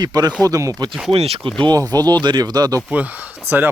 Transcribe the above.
І переходимо потихонечку до володарів, да, до царя.